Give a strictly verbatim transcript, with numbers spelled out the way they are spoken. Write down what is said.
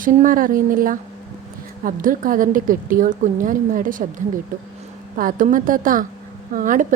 മനുഷ്യന്മാർ അറിയുന്നില്ല? അബ്ദുൽ ഖാദറിന്റെ കെട്ടിയോൾ കുഞ്ഞാനുമ്മയുടെ ശബ്ദം കേട്ടു. പാത്തുമ്മത്താത്താ, ആട്.